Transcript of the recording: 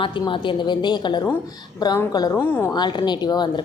மாற்றி மாற்றி அந்த வெந்தய கலரும் ப்ரௌன் கலரும் ஆல்டர்னேட்டிவாக வந்திருக்கு.